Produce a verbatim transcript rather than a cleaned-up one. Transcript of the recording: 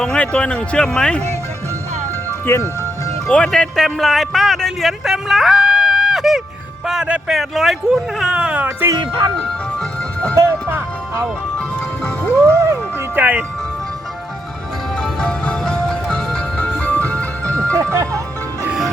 ลงให้ตัวหนึ่งเชื่อมไหม กิน โอ้ยได้เต็มลายป้าได้เหรียญเต็มลาย ป้าได้แปดร้อยคูณห้าสี่พัน เออป้าเอา อุ้ยดีใจ